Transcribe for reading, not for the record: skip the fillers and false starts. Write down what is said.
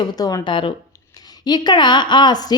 చెబుతూ ఉంటారు. ఇక్కడ ఆ శ్రీ